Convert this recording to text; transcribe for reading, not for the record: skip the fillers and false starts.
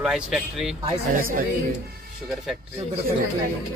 Ice factory, Ice factory, sugar factory. Sugar factory.